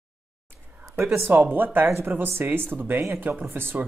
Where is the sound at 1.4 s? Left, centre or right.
Right.